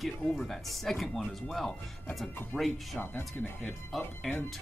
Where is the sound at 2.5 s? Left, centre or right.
Centre.